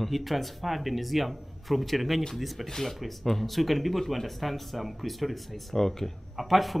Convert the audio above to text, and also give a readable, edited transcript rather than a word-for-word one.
He transferred the museum from Cherangani to this particular place, so you can be able to understand some prehistoric sites. Okay. Apart from